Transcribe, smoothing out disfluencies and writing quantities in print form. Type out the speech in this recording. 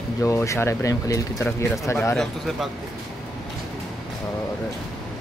जो शारा इब्राहिम खलील की तरफ ये रास्ता जा रहा है। और।